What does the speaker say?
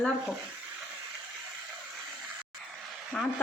நல்லாயிருக்கும். நான்.